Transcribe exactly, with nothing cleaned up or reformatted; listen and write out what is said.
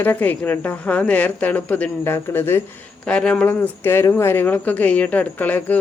കഴിക്കണം കേട്ടോ. ആ നേരത്താണ് ഇപ്പോൾ ഇത് ഉണ്ടാക്കുന്നത്. കാരണം നമ്മളെ നിസ്കാരവും കാര്യങ്ങളൊക്കെ കഴിഞ്ഞിട്ട് അടുക്കളയ്ക്ക്.